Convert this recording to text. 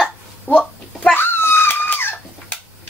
What?